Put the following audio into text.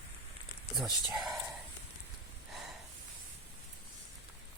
Zobaczcie.